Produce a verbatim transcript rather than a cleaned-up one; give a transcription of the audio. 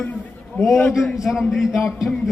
모든 사람들이 다 평등.